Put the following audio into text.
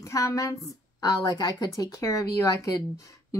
Comments, like I could take care of you, I could,